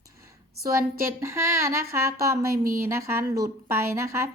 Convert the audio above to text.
ส่วน 75 นะคะก็ไม่มีนะคะหลุดไปนะคะ